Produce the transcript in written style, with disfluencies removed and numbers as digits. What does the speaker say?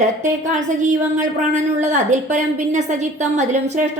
ജലത്തേക്കാൾ സജീവങ്ങൾ പ്രാണനുള്ളത് അതിൽ പരം പിന്നെ സചിത്തം അതിലും ശ്രേഷ്ഠ.